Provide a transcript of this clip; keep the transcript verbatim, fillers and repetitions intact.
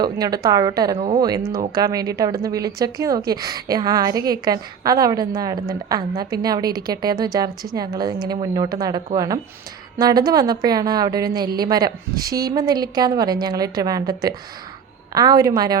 ഇങ്ങോട്ട് താഴോട്ട് ഇറങ്ങുമോ എന്ന് നോക്കാൻ വേണ്ടിയിട്ട് അവിടെ നിന്ന് വിളിച്ചൊക്കെ നോക്കി. ആര് കേൾക്കാൻ, അതവിടെ നിന്ന് ആടുന്നുണ്ട്. എന്നാൽ പിന്നെ അവിടെ ഇരിക്കട്ടെ എന്ന് വിചാരിച്ച് ഞങ്ങൾ ഇങ്ങനെ മുന്നോട്ട് നടക്കുവാണ്. നടന്ന് വന്നപ്പോഴാണ് അവിടെ ഒരു നെല്ലിമരം, ശീമ നെല്ലിക്ക എന്ന് പറയും ഞങ്ങൾ ട്രിവാൻഡ്രത്ത്, ആ ഒരു മരം.